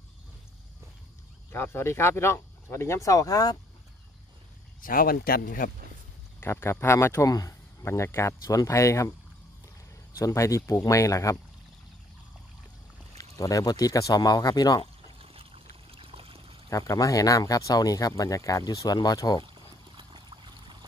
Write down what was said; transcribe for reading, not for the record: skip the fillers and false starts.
ครับ สวัสดีครับพี่น้อง สวัสดียามเช้าครับ เช้าวันจันทร์ครับ ครับ ครับ พามาชมบรรยากาศสวนไผ่ครับ สวนไผ่ที่ปลูกใหม่ล่ะครับ ตัวใดบ่ติดก็ซ่อมเอาครับพี่น้อง ครับ ก็มาให้น้ำครับ เช้านี้ครับ บรรยากาศอยู่สวนบ่อโชค